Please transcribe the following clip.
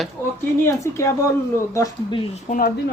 ও কিনে আনছি কেবল 10, 20, 15 দিন।